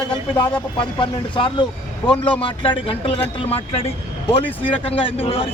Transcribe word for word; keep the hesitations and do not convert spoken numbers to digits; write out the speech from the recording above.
కలిపి దాదాపు పది పన్నెండు సార్లు ఫోన్లో మాట్లాడి, గంటలు గంటలు మాట్లాడి, పోలీసులు ఈ రకంగా ఎందుకు వ్యవహరిస్తారు?